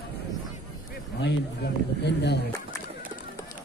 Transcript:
Main yang legenda.